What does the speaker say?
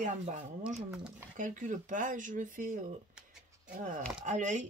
Et en bas. Moi, je ne calcule pas, je le fais à l'œil.